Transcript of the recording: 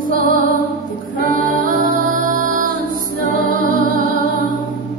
For the cross, Lord.